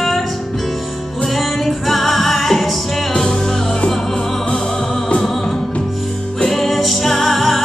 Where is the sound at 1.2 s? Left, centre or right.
Centre.